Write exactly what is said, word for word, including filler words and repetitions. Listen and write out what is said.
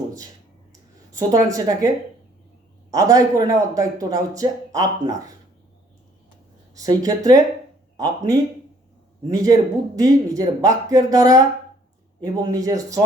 চলছে। সুতরাং সেটাকে আদায় করে নেওয়ার দায়িত্বটা হচ্ছে আপনার। সেই ক্ষেত্রে আপনি নিজের বুদ্ধি, নিজের বাক্যের দ্বারা এবং নিজের শ্রম।